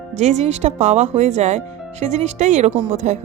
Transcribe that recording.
যে জিনিসটা পাওয়া হয়ে যায় সে জিনিসটাই এরকম বোধহয়।